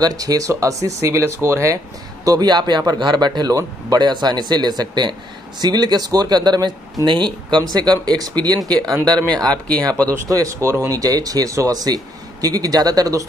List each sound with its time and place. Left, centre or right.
0.0 s speech: right
2.2 s speech: right
7.1 s speech: right
7.7 s speech: right
10.0 s speech: right